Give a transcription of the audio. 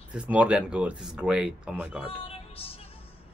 This is more than good. This is great. Oh my God.